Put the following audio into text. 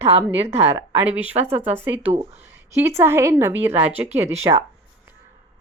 ठाम निर्धार आणि विश्वासाचा सेतू हीच आहे नवी राजकीय दिशा.